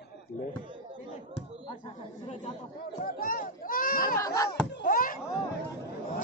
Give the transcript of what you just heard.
ले।